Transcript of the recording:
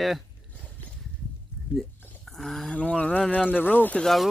I don't want to run it on the road because our